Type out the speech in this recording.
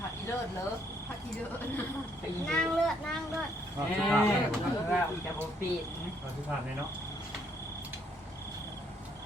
ผักอีเลิศเหรอ ผักอีเลิศ นางเลือดนางเลือด ว่าสุภาพแน่บ่ เราจะบ่ปีน ว่าสุภาพแน่เนาะ